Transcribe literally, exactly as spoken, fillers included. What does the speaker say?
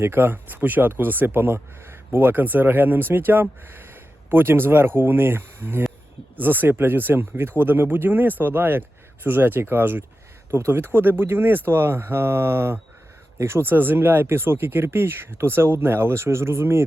Яка спочатку засипана була канцерогенним сміттям, потім зверху вони е, засиплять оцим відходами будівництва, да, як в сюжеті кажуть. Тобто відходи будівництва, а, якщо це земля і пісок і кирпіч, то це одне, але ж ви ж розумієте,